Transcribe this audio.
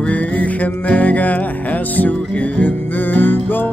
위해 내가 할 수 있는 건.